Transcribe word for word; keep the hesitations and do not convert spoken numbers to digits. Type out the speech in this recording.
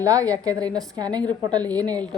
ಯಾಕೆಂದರೆ ಇನ್ನು ಸ್ಕ್ಯಾನಿಂಗ್ ರಿಪೋರ್ಟಲ್ಲಿ ಏನು ಹೇಳ್ತು.